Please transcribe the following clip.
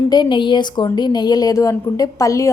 అంటే నెయ్యి వేసుకోండి, నెయ్యి లేదు అనుకుంటే పల్లి.